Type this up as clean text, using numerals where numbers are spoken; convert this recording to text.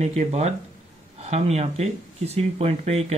के बाद हम यहाँ पे किसी भी पॉइंट पे एक।